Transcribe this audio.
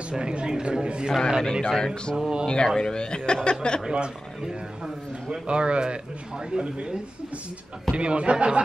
Thing. You don't have any darks. Cool. You got rid of it. Yeah, that's fine. Yeah. All right. Give me one card.